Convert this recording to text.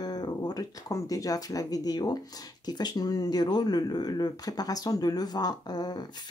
وريت لكم déjà في la vidéo كيفاش نديرو le préparation de levain.